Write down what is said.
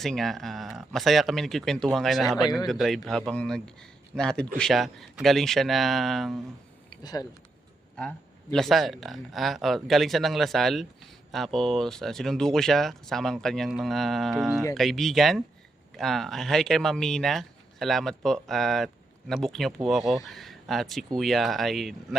Kasi nga, masaya kami nagkikwentuhan kayo na habang Masaya ngayon. nagda-drive, habang nahatid ko siya. Galing siya ng La Salle. Ah? La Salle. Oh, galing siya ng La Salle. Tapos sinundo ko siya kasama ang kanyang mga kaibigan. Kaibigan. Hi kay Ma'am Mina. Salamat po at nabook niyo po ako. At si Kuya ay